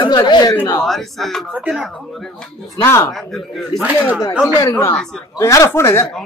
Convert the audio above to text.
வாரிசு வந்து யாரோ போன் இது.